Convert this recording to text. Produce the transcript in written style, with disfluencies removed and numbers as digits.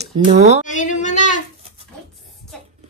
No. Kainin mo na.